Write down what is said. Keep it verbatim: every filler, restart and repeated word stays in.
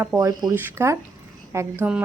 পয় পরিষ্কার একদম।